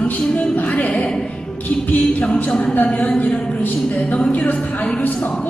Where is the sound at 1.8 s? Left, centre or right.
Left.